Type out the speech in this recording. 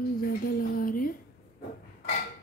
ज़्यादा लगा रहे हैं।